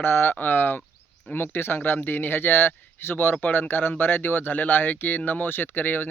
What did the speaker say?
मुक्तीसंग्राम दिन ह्याच्या हिशोबावर पडन, कारण बऱ्याच दिवस झालेला आहे की नमो शेतकरी योजने.